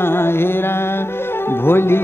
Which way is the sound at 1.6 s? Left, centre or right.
Left.